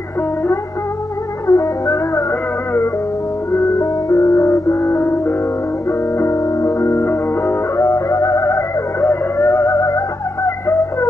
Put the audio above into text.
(no speech)